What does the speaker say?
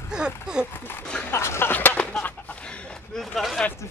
Dit gaat echt te